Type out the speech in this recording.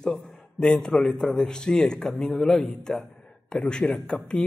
Dentro le traversie, il cammino della vita, per riuscire a capire.